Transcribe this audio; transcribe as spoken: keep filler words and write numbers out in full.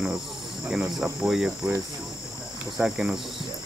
Nos, que nos apoye, pues, o sea, que nos.